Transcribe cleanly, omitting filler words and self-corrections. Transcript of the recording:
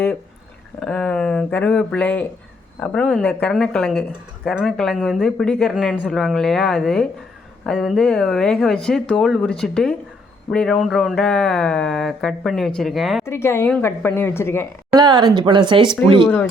கருவேப்பிலை, அப்புறம் இந்த கருணக்கிழங்கு வந்து பிடிக்கரணைன்னு சொல்லுவாங்க இல்லையா, அது வந்து வேக வச்சு தோல் உரிச்சிட்டு இப்படி ரவுண்ட் ரவுண்டாக கட் பண்ணி வச்சுருக்கேன். கத்திரிக்காயும் கட் பண்ணி வச்சுருக்கேன். நல்லா ஆரஞ்சு பழம் சைஸ் புளி. ஊற.